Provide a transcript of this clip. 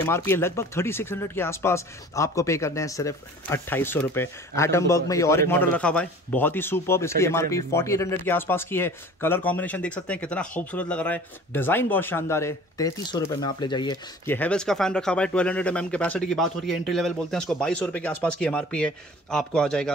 MRP है लगभग 3600 के आसपास, आपको पे करने हैं सिर्फ 2800 रुपए। एटमबर्ग में ये और एक मॉडल रखा हुआ है, बहुत ही सुपर्ब, इसकी MRP 4800 के आसपास की है। कलर कॉम्बिनेशन देख सकते हैं कितना खूबसूरत लग रहा है, डिजाइन बहुत शानदार है, 3300 रुपए में आप ले जाइए। ये हेवेल्स का फैन रखा हुआ है, 1200 mm कैपेसिटी की बात हो रही है, एंट्री लेवल बोलते हैं इसको, 2200 रुपए के आसपास की MRP है, आपको आ जाएगा।